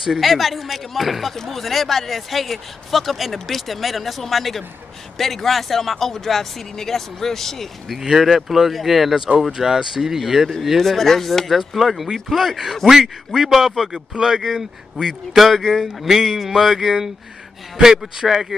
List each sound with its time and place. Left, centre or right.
0.2 s speech: centre
1.3 s speech: centre
8.2 s speech: centre
9.5 s speech: centre
10.8 s speech: centre
14.1 s speech: right
14.4 s speech: centre